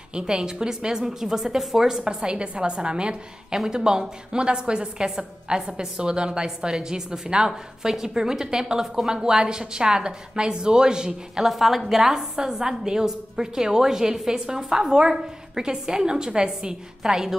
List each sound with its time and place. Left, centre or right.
0.2 s a woman's voice: right
2.0 s a woman's voice: right
3.5 s a woman's voice: right
11.4 s a woman's voice: centre